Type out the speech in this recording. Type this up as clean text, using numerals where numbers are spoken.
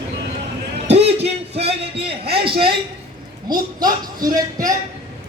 TÜİK'in söylediği her şey mutlak surette.